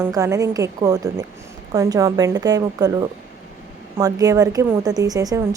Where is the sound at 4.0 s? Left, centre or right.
Centre.